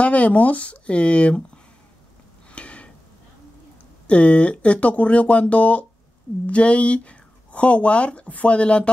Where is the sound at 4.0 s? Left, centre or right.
Left.